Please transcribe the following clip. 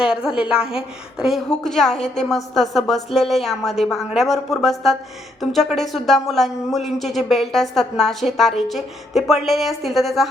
तयार झालेला आहे. तर हे हुक जे आहे ते मस्त असं बसलेलं आहे, यामध्ये बांगड्या भरपूर बसतात. तुमच्याकडे सुद्धा मुलींचे जे बेल्ट असतात ना असे तारेचे, ते पडलेले असतील तर त्याचा.